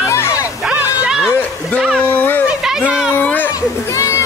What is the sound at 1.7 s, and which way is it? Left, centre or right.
Speech, centre.